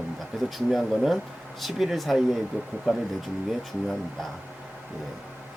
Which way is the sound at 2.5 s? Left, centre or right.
Right.